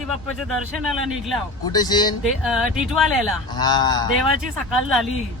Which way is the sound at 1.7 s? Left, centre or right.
Centre.